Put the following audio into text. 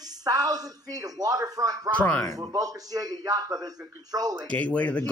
6,000 feet of waterfront properties where Boca Ciega Yacht Club has been controlling. Gateway to the